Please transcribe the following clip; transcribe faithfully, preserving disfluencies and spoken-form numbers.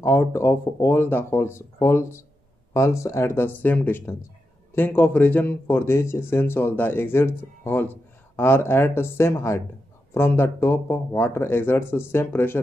Out of all the holes falls, falls at the same distance. Think of reason for this, since all the exit holes are at the same height from the top, water exerts same pressure.